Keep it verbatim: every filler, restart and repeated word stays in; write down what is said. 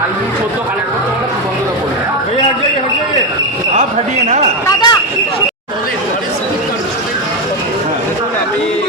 চোদ্দ কালেক্ট করতে পারলে সুকান্তদা বলবে। आप हटिए ना। দাদা। দেখুন, আমি।